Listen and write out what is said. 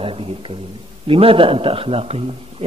هذه الكلمة. لماذا أنت أخلاقي؟